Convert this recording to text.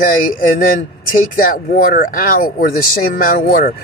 And then take that water out, or the same amount of water.